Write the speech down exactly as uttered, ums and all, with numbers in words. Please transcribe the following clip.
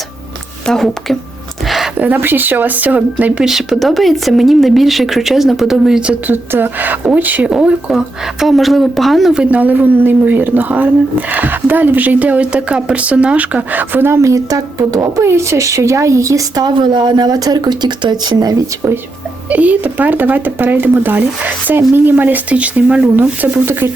Та губки. Е, Напишіть, що у вас з цього найбільше подобається. Мені найбільше, якщо чесно, подобаються тут е, очі, око. Вам, можливо, погано видно, але воно неймовірно гарне. Далі вже йде ось така персонажка. Вона мені так подобається, що я її ставила на аватарку в Тіктоці навіть. Ось. І тепер давайте перейдемо далі. Це мінімалістичний малюнок. Це був такий.